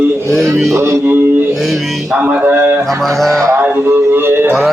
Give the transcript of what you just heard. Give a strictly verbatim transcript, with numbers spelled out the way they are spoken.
தேவி தேவி தேவி நமக. நமக. வராகி தேவியே.